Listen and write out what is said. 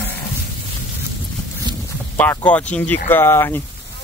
Pacotinho de carne.